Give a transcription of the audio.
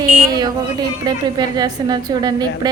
ఒక్కొక్కటి ఇప్పుడే ప్రిపేర్ చేస్తున్నారు చూడండి. ఇప్పుడే.